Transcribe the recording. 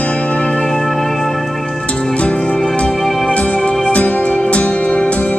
(no speech)